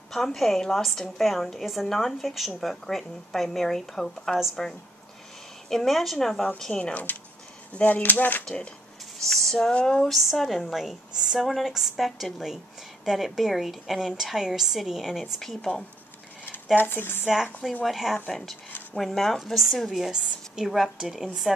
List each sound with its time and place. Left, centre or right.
0.1 s a woman's voice: centre
6.8 s speech: left
9.2 s a woman's voice: centre
9.6 s a woman's voice: centre
16.7 s speech: left
17.8 s a woman's voice: centre
20.1 s a woman's voice: centre
20.6 s a woman's voice: centre